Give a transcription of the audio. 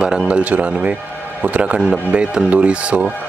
Warangal 94, Uttarakhand 90, tandoori 100।